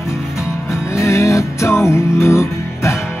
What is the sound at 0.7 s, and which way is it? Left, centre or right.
Music, left.